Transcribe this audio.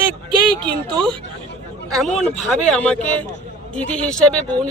প্রত্যেককেই কিন্তু এমনভাবে আমাকে দিদি হিসেবে, বোন।